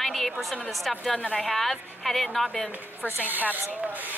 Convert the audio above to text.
98% of the stuff done that I have had it not been for St. Pepsi.